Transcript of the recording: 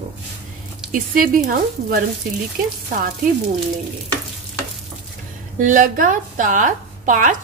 इसे भी हम वर्मसिली के साथ ही भून लेंगे। लगातार 5